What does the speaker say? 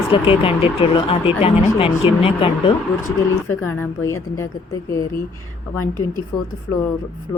ഒക്കെ കണ്ടിട്ടുള്ളൂ. ആദ്യമായിട്ട് അങ്ങനെ പെൻഗ്വിനെ കണ്ടു. ബുർജ് ഖലീഫ കാണാൻ പോയി. അതിന്റെ അകത്ത് കയറി 124th floor.